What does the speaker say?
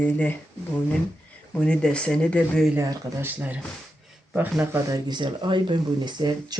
Böyle bunun deseni de böyle arkadaşlarım. Bak ne kadar güzel. Ay ben bunu.